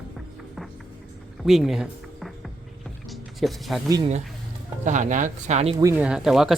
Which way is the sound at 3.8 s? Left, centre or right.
Centre.